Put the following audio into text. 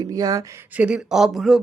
নিয়া সেদিন অভ্র।